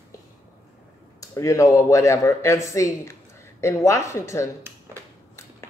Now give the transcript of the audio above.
You know, or whatever. And see, in Washington,